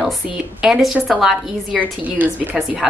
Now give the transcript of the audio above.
Seat, and it's just a lot easier to use because you have